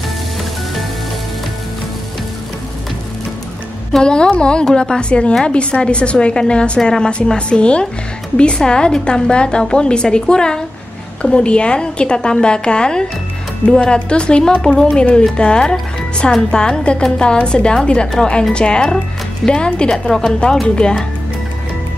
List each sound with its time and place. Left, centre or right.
3.9 s a woman's voice: left
18.0 s speech: centre
18.5 s a woman's voice: left